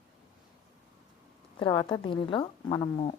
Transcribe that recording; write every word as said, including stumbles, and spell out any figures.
తర్వాత దీనిలో మనము.